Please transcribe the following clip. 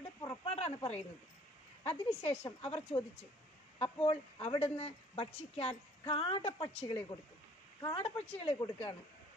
പുറപ്പാടാണ് പറയുന്നത്. അതിനുശേഷം അവർ ചോദിച്ചു. അപ്പോൾ അവിടുന്ന് ഭക്ഷിക്കാൻ കാടപ്പക്ഷികളെ കൊടുത്തു. കാടപ്പക്ഷികളെ കൊടുക്കുകയാണ്.